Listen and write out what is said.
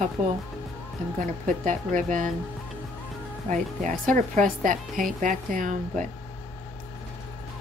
Couple. I'm going to put that ribbon right there. I sort of pressed that paint back down, but.